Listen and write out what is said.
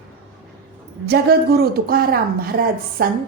Jagadguru Tukaram Maharaj Sant.